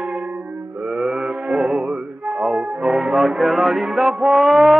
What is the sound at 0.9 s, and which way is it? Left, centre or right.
Mantra, centre.